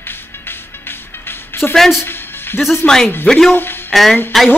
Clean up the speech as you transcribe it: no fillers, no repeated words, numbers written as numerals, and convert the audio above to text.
So friends, this is my video and I hope